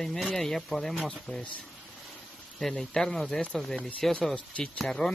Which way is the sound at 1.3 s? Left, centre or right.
Centre.